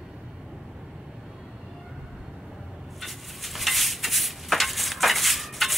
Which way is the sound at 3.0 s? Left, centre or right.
Centre.